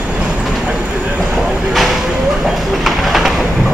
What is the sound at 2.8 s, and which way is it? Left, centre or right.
Bird, centre.